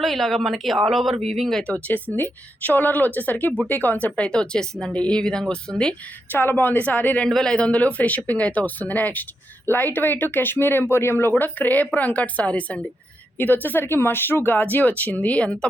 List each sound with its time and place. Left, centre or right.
0.0 s speech: centre
2.1 s speech: left; by 6.0 s centre
6.3 s speech: left
7.3 s speech: centre
13.4 s speech: left; by 15.7 s centre